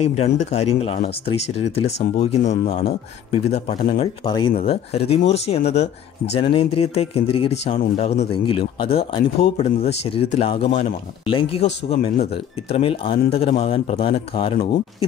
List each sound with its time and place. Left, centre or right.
0.0 s speech: left
2.1 s speech: left